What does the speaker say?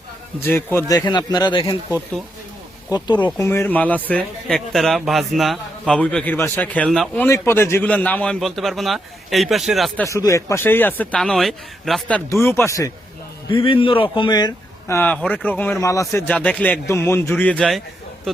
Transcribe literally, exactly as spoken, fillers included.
যে ক- দেখেন আপনারা দেখেন কত কত রকমের মাল আছে, একতারা, ভাজনা, বাবুই পাখির বাসা, খেলনা, অনেক পদে যেগুলোর নামও আমি বলতে পারবো না। এই পাশে রাস্তা শুধু এক পাশেই আছে তা নয়, রাস্তার দুই পাশে বিভিন্ন রকমের আহ, হরেক রকমের মাল আছে, যা দেখলে একদম মন জুড়িয়ে যায়। তো।